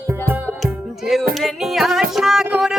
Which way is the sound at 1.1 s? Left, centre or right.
Centre.